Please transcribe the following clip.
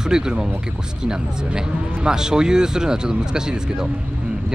古い車も結構好きなんですよね。まあ所有するのはちょっと難しいですけど、で